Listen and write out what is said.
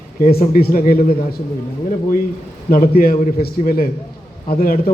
KSFDCയുടെ കയ്യിൽ നിന്ന് കാശൊന്നുമില്ല. അങ്ങനെ പോയി നടത്തിയ ഒരു ഫെസ്റ്റിവല് അത് അടുത്ത.